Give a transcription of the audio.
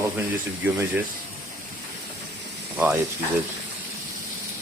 Öncesi bir gömeceğiz. Gayet güzel.